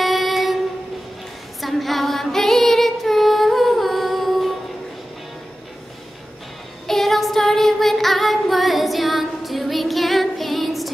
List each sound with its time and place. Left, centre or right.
0.0 s train: centre
1.6 s female singing: centre
6.9 s female singing: centre